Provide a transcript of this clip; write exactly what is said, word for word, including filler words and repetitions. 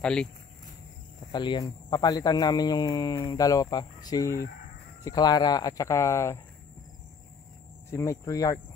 Tali. Tatalian. Papalitan namin yung dalawa pa. Si si Clara at saka si Matriarch.